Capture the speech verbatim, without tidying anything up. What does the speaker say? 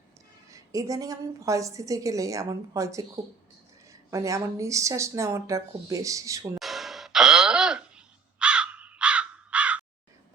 ইদানিং আমি ভয়েস দিতে গেলে আমার ভয়েসে খুব মানে আমার নিঃশ্বাস নেওয়াটা খুব বেশি শোনা।